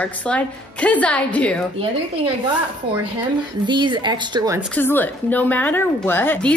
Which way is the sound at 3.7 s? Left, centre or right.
Right.